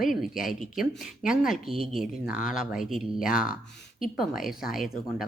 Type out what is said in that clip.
വിചാരിക്കും ഞങ്ങൾക്ക് ഈ ഗതി നാളെ വരില്ല, ഇപ്പം വയസ്സായതുകൊണ്ട്.